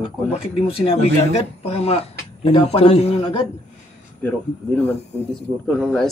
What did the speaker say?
Ako, bakit di mo sinabi agad para maagapan natin yun agad? Pero di naman pwede siguro to lang.